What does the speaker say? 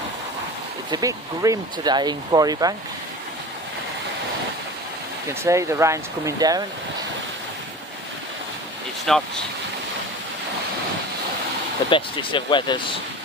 It's a bit grim today in Quarrybank. You can see the rain's coming down. It's not the bestest of weathers.